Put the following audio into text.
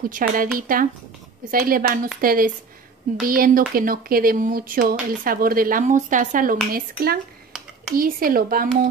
Cucharadita, pues ahí le van ustedes viendo que no quede mucho el sabor de la mostaza, lo mezclan y se lo vamos.